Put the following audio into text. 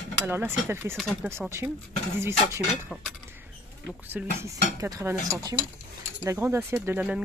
Alors l'assiette, elle fait 69 centimes, 18 cm. Donc celui-ci, c'est 89 centimes. La grande assiette de la même